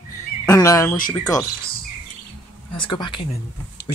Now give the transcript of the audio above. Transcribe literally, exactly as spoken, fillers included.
And then we should be good. Let's go back in and